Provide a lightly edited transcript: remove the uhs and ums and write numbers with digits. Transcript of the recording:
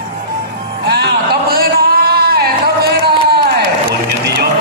อ้าวตบมือหน่อยตบมือหน่อย คุณเกียรติยศ